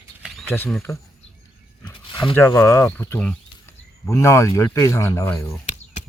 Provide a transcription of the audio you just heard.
좋지 않습니까? 감자가 보통 못 나와도 10배 이상은 나와요.